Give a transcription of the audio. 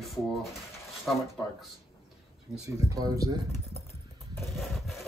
For stomach bugs. So you can see the cloves there.